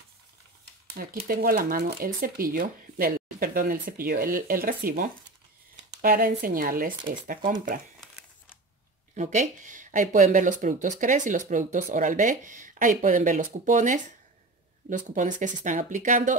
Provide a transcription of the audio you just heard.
Aquí tengo a la mano el cepillo, el recibo para enseñarles esta compra. ¿Ok? Ahí pueden ver los productos Crest y los productos Oral-B. Ahí pueden ver los cupones que se están aplicando.